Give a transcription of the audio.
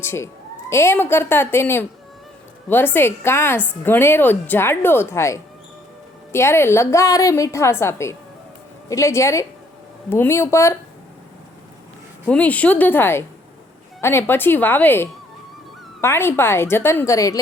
છે. એમ કરતાં તેને વર્ષે કાંસ ઘણેરો જાડો થાય ત્યારે લગારે મીઠાશ આપે. એટલે જ્યારે ભૂમિ ઉપર ભૂમિ શુદ્ધ થાય અને પછી વાવે, પાણી પાય, જતન કરે એટલે.